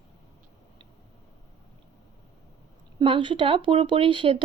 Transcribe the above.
মাংসটা পুরোপুরি সেদ্ধ।